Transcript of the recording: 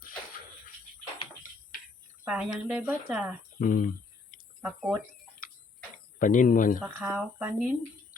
ปลายังได้บ่จ้า ปลากด ปลานิ่นมัน ปลาขาวปลานิ้น